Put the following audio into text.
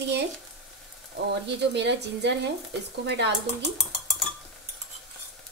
है। और ये जो मेरा जिंजर है इसको मैं डाल दूंगी।